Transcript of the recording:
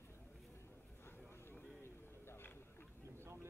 Il me semble.